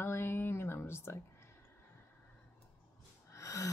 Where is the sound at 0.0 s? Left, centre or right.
Left.